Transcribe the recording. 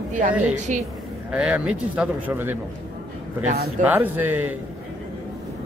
Amici? Amici intanto che se lo vedemo. Parché i bar xe.